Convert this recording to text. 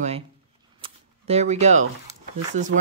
Anyway, there we go. This is where